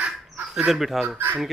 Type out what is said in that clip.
इधर बिठा दो इनके।